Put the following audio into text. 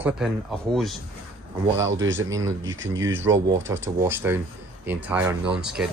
Clip in a hose, and what that'll do is it means that you can use raw water to wash down the entire nonskid